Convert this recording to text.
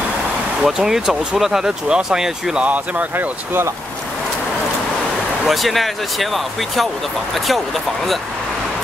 我终于走出了它的主要商业区了啊，这边开始有车了。我现在是前往会跳舞的房子。